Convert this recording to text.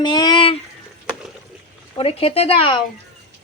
মেয়ে, ওরে খেতে দাও।